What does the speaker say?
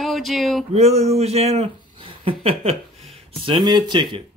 Told you. Really, Louisiana? Send me a ticket.